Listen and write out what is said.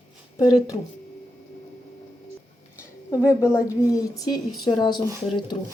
Перетру. Вибила дві яйці і все разом перетру.